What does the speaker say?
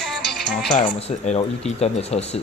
然后再来我们是 LED 灯的测试。